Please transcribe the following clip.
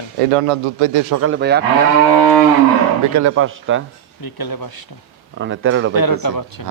এই ধরনের দুধ পাইতে সকালে ভাই 8টা, বিকেলে 5টা। বিকেলে 5টা। মানে 13টা পাইতেছি। 13টা পাচ্ছেন।